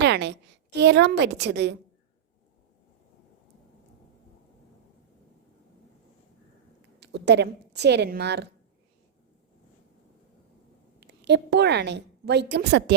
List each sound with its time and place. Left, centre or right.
0.0 s a woman's voice: right
7.0 s a woman's voice: right
11.0 s a woman's voice: right